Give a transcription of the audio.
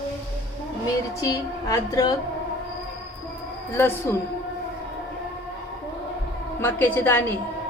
मिरची, अद्रक, लसूण, मक्याचे दाणे.